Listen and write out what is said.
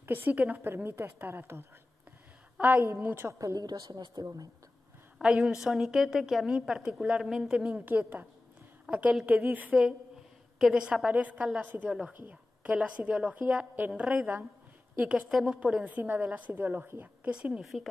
Que sí que nos permite estar a todos. Hay muchos peligros en este momento. Hay un soniquete que a mí particularmente me inquieta, aquel que dice que desaparezcan las ideologías, que las ideologías enredan y que estemos por encima de las ideologías. ¿Qué significa?